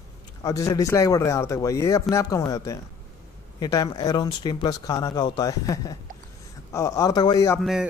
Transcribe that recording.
अब जैसे डिसलाइक बढ़ रहे हैं आर्तक भाई, ये अपने आप कम हो जाते हैं। ये time Aaron stream plus खाना का होता है। आर्तक भाई आपने